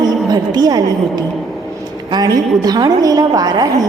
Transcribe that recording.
भरती आली होती आणि उधाणलेला वाराही.